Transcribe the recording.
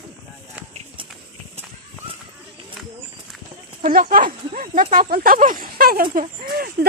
Hala ka, natapon-tapon tayo.